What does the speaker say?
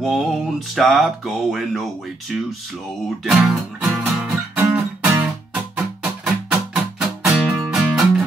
Won't stop going, no way to slow down.